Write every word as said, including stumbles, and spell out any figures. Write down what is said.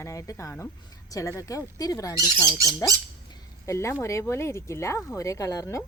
ആയിട്ട് കാണും. ചിലതൊക്കെ ഒത്തിരി ബ്രാഞ്ചസ് ആയിട്ടുണ്ട്. എല്ലാം ഒരേപോലെ ഇരിക്കില്ല, ഒരേ കളറിനും.